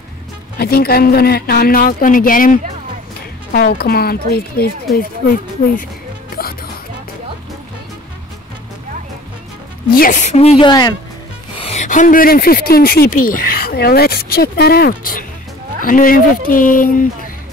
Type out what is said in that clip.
I think I'm not gonna get him. Oh, come on, please, please, please, please, please. Yes, we got him. 115 CP. Let's check that out. 115.